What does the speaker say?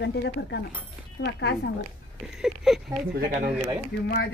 घंटेच्या फरकानं तुम्हाला काय सांगू. तुझ्या कानावर गेला का?